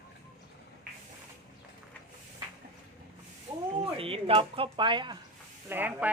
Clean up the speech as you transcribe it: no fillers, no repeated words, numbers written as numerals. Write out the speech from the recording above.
สี drop เข้าไปอ่ะแรงไป